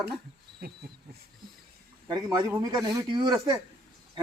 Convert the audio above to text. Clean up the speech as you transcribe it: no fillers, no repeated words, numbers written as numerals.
ना, कारण की माझी भूमिका नेहमी टीव्हीवर असते.